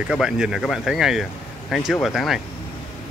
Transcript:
Các bạn nhìn là các bạn thấy ngay tháng trước và tháng này.